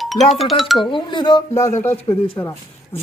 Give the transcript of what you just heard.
لاس ټچ کو، وم لیدو، لاس ټچ کو دې سره.